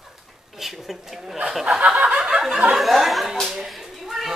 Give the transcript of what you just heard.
Muntik na.